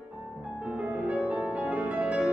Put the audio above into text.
(no speech)